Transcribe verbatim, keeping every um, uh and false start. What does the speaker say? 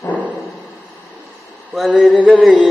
Waa laynaga leeyahay.